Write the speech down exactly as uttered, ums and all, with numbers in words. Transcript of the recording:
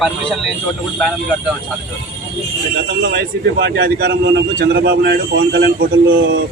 Permission లేని చోట్ల కూడా బ్యానర్లు కడతాం చాలా చోట్ల. గతంలో వైసీపీ పార్టీ అధికారంలో ఉన్నప్పుడు చంద్రబాబు నాయుడు, పవన్ కళ్యాణ్ ఫోటోలు.